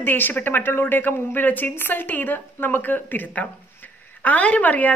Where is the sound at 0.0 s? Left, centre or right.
Left.